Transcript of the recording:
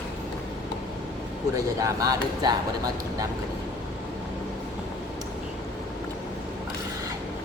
ผู้ใดอย่าดราม่าด้วยจ้าบ่ได้มากินน้ำกันดี